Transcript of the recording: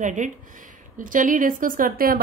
Credit. चलिए discuss करते हैं।